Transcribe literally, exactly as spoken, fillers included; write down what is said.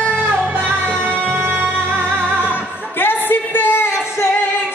Alma que se fechem.